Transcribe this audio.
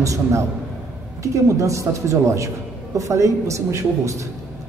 Emocional. O que é mudança de estado fisiológico? Eu falei, você manchou o rosto.